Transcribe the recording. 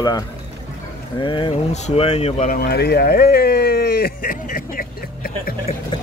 Un sueño para María. ¡Eh!